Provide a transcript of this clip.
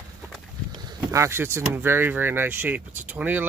Actually, it's in very, very nice shape. It's a 2011.